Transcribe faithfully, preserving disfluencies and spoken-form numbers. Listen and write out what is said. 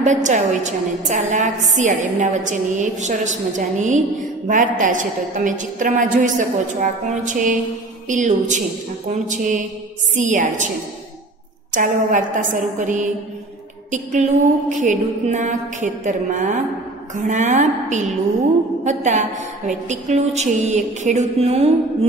બચ્ચા હોય છે અને ચાલાક શિયાળ, એમના વચ્ચેની એક સરસ મજાની વાર્તા છે. તો તમે ચિત્રમાં જોઈ શકો છો, આ કોણ છે? પિલ્લું છે. આ કોણ છે? શિયાળ છે. ચાલો વાર્તા શરૂ કરીએ. ટીકલું ખેડૂતના ખેતરમાં ઘણા પીલું હતા. હવે ટીકલું છે એ ખેડૂતનું.